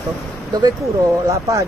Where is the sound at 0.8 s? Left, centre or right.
Right.